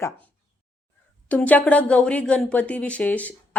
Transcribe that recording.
का? तुमच्याकडं गौरी गणपती विशेष.